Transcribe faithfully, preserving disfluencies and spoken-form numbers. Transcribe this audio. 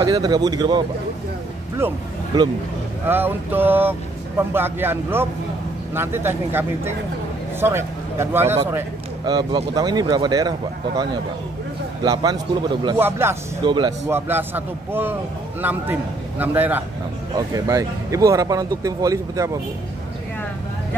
Kita tergabung di grup apa, Pak? Belum. Belum. Uh, untuk pembagian grup nanti technical meeting sore, jadwalnya babak, sore. Uh, babak utama ini berapa daerah, Pak? Totalnya, Pak? delapan, sepuluh, atau dua belas? dua belas. dua belas. dua belas, satu pool, enam tim, enam daerah. Oke, baik. Ibu, harapan untuk tim voli seperti apa, Bu? Ya.